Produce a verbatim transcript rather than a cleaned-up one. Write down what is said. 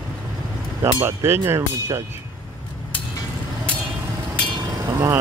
Ambateño es el muchacho. Vamos a